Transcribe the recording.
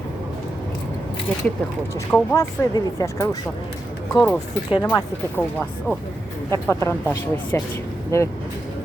Які ти хочеш. Ковбаси, дивіться, я ж кажу, що коров стільки нема, стільки ковбас. О, як патронташ висять. Диви.